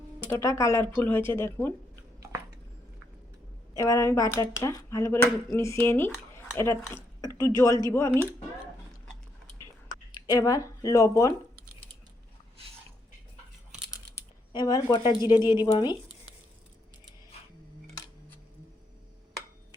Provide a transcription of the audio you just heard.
কতটা কালারফুল হয়েছে দেখুন। এবার আমি বাটারটা ভালো করে মিশিয়ে নিই। এটা একটু জল দিব আমি। এবার লবণ, এবার গোটা জিরে দিয়ে দিব আমি।